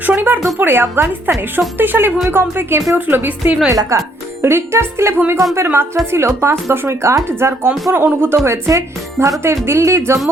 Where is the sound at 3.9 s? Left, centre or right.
Right.